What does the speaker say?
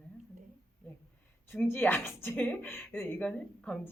네. 예. 중지, 약지. 그래서 이거는 검지.